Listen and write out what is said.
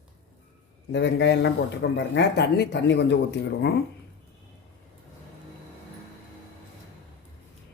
இந்த வெங்காயம்லாம் போட்டிருக்கோம் பாருங்கள். தண்ணி கொஞ்சம் ஊற்றிக்கிடுவோம்.